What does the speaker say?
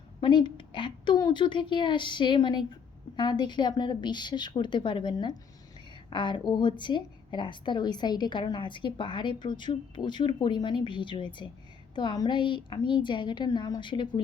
মানে এত উঁচু থেকে আসছে, মানে না দেখলে আপনারা বিশ্বাস করতে পারবেন না। আর ও হচ্ছে রাস্তার ওই সাইডে, কারণ আজকে পাহাড়ে প্রচুর প্রচুর পরিমাণে ভিড় রয়েছে। তো আমি এই জায়গাটার নাম আসলে ভুলে।